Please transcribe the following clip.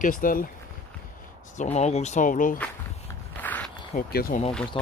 Ställ. Sådana avgångstavlor. Och en sån avgångstavla.